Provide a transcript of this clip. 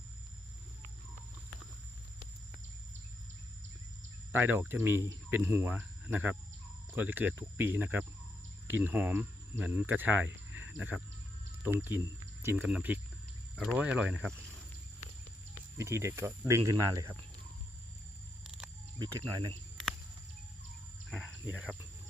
ใต้ดอกจะมีเป็นหัวนะครับ ก็จะเกิดทุกปีนะครับ กลิ่นหอมเหมือนกระชายนะครับ ต้มกินจิ้มกับน้ำพริก อร่อยอร่อยนะครับ วิธีเด็ดก็ดึงขึ้นมาเลยครับ บิดจักหน่อยหนึ่ง นี่แหละครับ